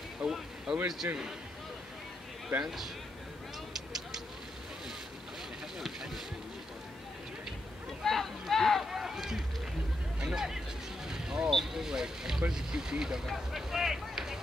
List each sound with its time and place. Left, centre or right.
0.2 s a sound: right
0.8 s speech: centre
2.6 s speech: centre
5.8 s boat: centre
8.0 s a sound: centre
8.9 s run: centre
10.2 s speech: centre
11.1 s vehicle: centre
11.5 s speech: centre